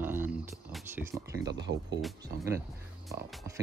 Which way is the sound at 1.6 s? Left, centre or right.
Right.